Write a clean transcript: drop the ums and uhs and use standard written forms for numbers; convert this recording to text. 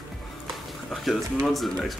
Okay, let's move on to the next